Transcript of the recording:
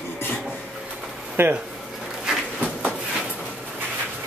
Yeah.